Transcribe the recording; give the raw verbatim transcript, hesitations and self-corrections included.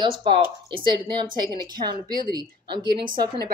Else's fault instead of them taking accountability. I'm getting something about